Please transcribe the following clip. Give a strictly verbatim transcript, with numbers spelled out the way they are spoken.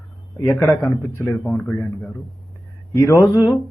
ఎక్కడా కనిపించలేదు పవన్ కళ్యాణ్ గారు. ఈరోజు.